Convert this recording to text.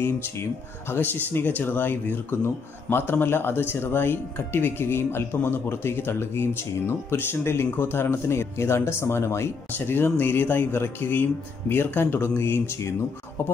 ചെയ്യും. ഭഗശിശ്നിക ചെറുതായി വീർക്കുന്നു. മാത്രമല്ല അത് ചെറുതായി കട്ടിവെക്കുകയും അല്പമൊന്ന് പുറത്തേക്ക് തള്ളുകയും ചെയ്യുന്നു. പുരുഷന്റെ ലിംഗോദ്ധാരണത്തിന് ഏതാണ്ട് സമാനമായി ശരീരം നേരിയതായി വിറയ്ക്കുകയും വിയർക്കാൻ തുടങ്ങുകയും ചെയ്യുന്നു. ഒപ്പം